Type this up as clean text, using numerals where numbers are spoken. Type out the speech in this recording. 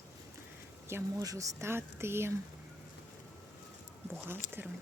Я можу стати бухгалтером.